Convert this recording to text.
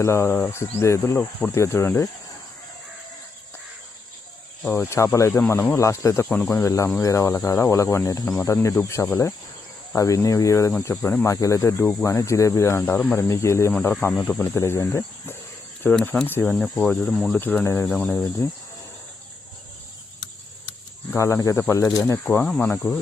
ఇలా సిద్ధ పూర్తిగా చూడండి. చేపలు అయితే మనము లాస్ట్లో అయితే కొనుక్కొని వెళ్ళాము వేరే వాళ్ళ కాడ. వాళ్ళకి వన్ అనమాట. అన్ని డూప్ చేపలే. అవి ఎన్ని ఏ విధంగా చెప్పండి. మాకు అయితే డూప్ కానీ జిలేబీ అని అంటారు. మరి మీకు ఏమంటారో కామెంట్ రూపంలో తెలియజేయండి. చూడండి ఫ్రెండ్స్, ఇవన్నీ చూడండి, ముళ్ళు చూడండి ఏ విధంగా ఉన్నాయి. ఇది గాలానికి అయితే పర్లేదు కానీ ఎక్కువ మనకు.